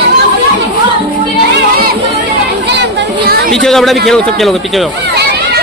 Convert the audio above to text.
पीछे जाओ बेटा, भी खेलोगे, सब खेलोगे, पीछे जाओ।